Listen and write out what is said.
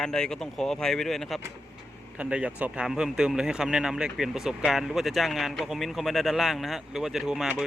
ารใดก็ต้องขออภัยไว้ด้วยนะครับ ท่านใดอยากสอบถามเพิ่มเติมหรือให้คำแนะนำแลกเปลี่ยนประสบการณ์หรือว่าจะจ้างงานก็คอมเมนต์เข้ามาได้ด้านล่างนะฮะหรือว่าจะโทรมาเบอร์